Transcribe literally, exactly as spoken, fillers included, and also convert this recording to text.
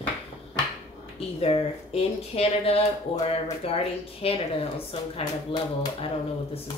Either in Canada or regarding Canada on some kind of level. I don't know what this is.